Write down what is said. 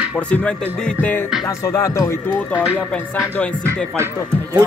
Por si no entendiste, lanzo datos y tú todavía pensando en si te faltó.